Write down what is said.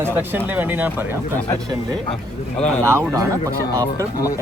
കൺസ്ട്രക്ഷനിലെ വേണ്ടി ഞാൻ പറയാം. കൺസ്ട്രക്ഷനിൽ അലൗഡ് ആണ്, പക്ഷെ ആഫ്റ്റർ.